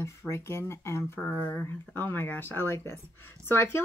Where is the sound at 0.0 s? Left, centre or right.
Left.